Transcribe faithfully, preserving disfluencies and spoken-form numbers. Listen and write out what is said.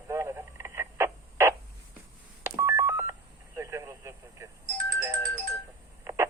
Devam edin. seksen bir otuz dört kırk iki. Bize yana operasyon.